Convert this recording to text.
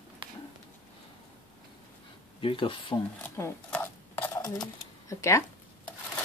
有一个缝。嗯，OK。